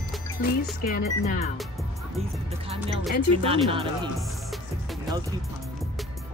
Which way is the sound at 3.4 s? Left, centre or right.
Centre.